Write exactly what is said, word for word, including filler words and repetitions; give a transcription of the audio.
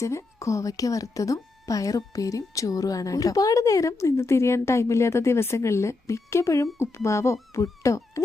കോവയ്ക്ക വറുത്തതും പയറുപ്പേരിയും ചോറുമാണ്. ഒരുപാട് നേരം നിന്ന് തിരിയാൻ ടൈമില്ലാത്ത ദിവസങ്ങളിൽ മിക്കപ്പോഴും ഉപ്പുമാവോ പുട്ടോ.